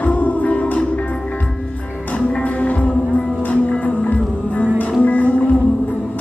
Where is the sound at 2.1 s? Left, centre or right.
Left.